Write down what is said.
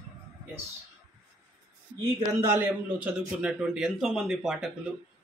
Yes, ఈ గ్రంథాలయంలో చదువుకున్నటువంటి ఎంతోమంది పాఠకులు.